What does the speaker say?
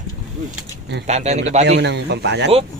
Tantay ni Kabady. Ayaw mo ng pampaalat? Oop!